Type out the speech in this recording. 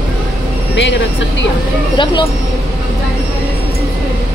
Bag रख सकती है? रख लो।